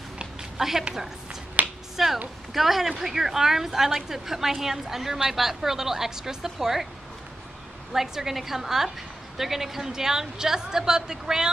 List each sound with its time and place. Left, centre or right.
0.2 s a sound: centre
1.6 s finger snapping: right
2.0 s a woman's voice: centre
7.9 s a woman's voice: centre